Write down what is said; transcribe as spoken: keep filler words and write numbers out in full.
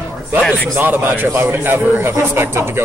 That was not a matchup I would ever have expected to go.